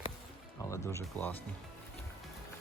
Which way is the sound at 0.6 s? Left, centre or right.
Centre.